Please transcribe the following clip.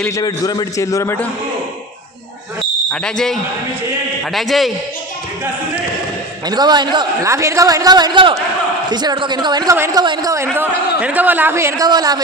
ఇట్లా పెట్టు, దూరం పెట్టు, చేతులు దూరం పెట్టు. అటాక్ చేయి, అటాక్ చేయి. వెనుకోవా, వెనుకో లాఫీ, వెనుకోవా, వెనుకోవా, వెనుకోవా. టీషర్ట్ పట్టుకో, వెనుకో, వెనుకో, వెనుకో, వెనుకో, వెనుకో, వెనుకోవా లాఫీ, వెనుకోవా లాఫీ.